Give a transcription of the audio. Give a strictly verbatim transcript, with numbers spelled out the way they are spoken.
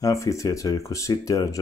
amphitheater. You could sit there and